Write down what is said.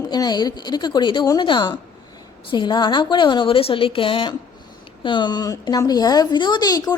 இருக்கக்கூடியது ஒன்று தான், சரிங்களா? ஆனால் கூட ஒரே சொல்லியிருக்கேன், நம்முடைய விரோதி கூட.